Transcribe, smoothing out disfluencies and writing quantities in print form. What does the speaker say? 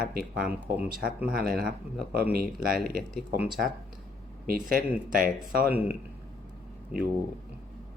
มีความคมชัดมากเลยนะครับ แล้วก็มีรายละเอียดที่คมชัด มีเส้นแตกซ่อน อยู่